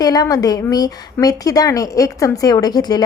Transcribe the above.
तेलामध्ये मी मेथीदाणे 1 चमचे एवढे घेतलेले.